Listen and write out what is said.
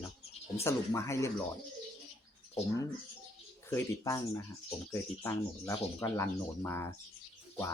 เนาะผมสรุปมาให้เรียบร้อย ผม เคยติดตั้งนะฮะผมเคยติดตั้ง Node แล้วผมก็ run Node มากว่า